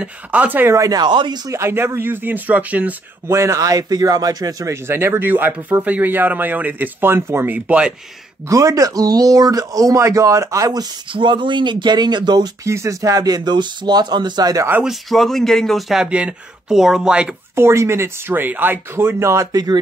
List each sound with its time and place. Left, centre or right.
0.0 s speech: centre
0.7 s speech: right
1.0 s speech: right
1.5 s speech: right
3.3 s speech: right
4.8 s speech: right
7.5 s speech: centre
8.5 s speech: right
11.1 s speech: right
12.6 s speech: right
14.9 s speech: centre
16.0 s speech: centre
17.6 s speech: right